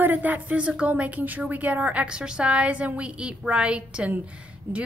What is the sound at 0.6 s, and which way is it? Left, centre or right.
A woman's voice, centre.